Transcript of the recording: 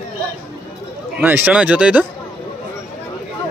ಅಣ್ಣ ಎಷ್ಟಣ್ಣ ಜೊತೆ ಇದು?